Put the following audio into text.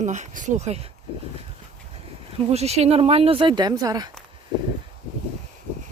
Слухай. Може, ще й нормально зайдемо зараз.